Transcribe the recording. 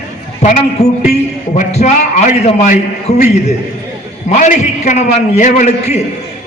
பணம் கூட்டி வற்றா ஆயுதமாய் குவியுது. மாளிகை கணவன் ஏவலுக்கு.